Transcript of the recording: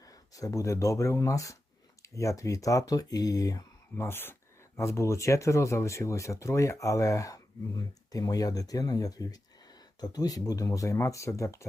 Все буде добре у нас. Я твій тато, і нас було четверо, залишилося троє, але ти моя дитина, я твій татусь, будемо займатися, де б.